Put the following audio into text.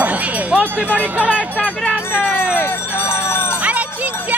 Ottimo Nicoletta, grande! Ale Cinzia!